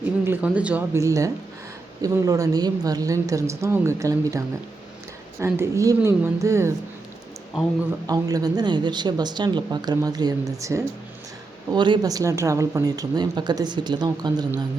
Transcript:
இவங்களுக்கு வந்து ஜாப் இல்லை, இவங்களோட நேம் வரலன்னு தெரிஞ்சதும் அவங்க கிளம்பிட்டாங்க. அண்ட் ஈவினிங் வந்து அவங்கள வந்து நான் எதிர்ச்சியாக பஸ் ஸ்டாண்டில் பார்க்குற மாதிரி இருந்துச்சு. ஒரே பஸ்ஸில் ட்ராவல் பண்ணிகிட்ருந்தோம். என் பக்கத்து சீட்டில் தான் உட்காந்துருந்தாங்க.